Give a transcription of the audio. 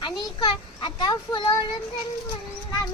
आणि आता फुलं ओढून म्हणून आम्ही.